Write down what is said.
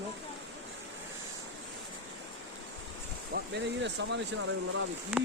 Bak beni yine saman için arıyorlar abi.